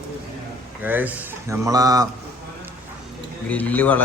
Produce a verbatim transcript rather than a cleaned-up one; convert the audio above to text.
Guys, നമ്മളാ grill.